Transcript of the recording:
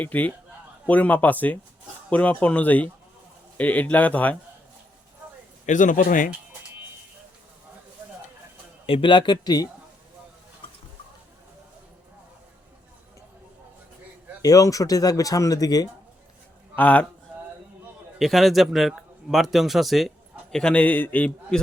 একটি পরিমাপ আছে, পরিমাপ অনুযায়ী এটি লাগাতে হয়। এর জন্য প্রথমে এই ব্ল্যাকেটটি এই অংশটি থাকবে সামনের দিকে, আর এখানে যে আপনার বাড়তি অংশ আছে এখানে এই।